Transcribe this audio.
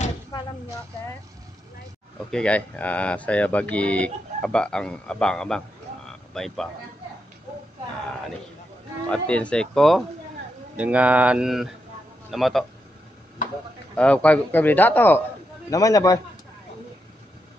Okey guys, saya bagi abang ipar. Ni patin seekor dengan nama tu. Bukan beli dak tu. Namanya boy.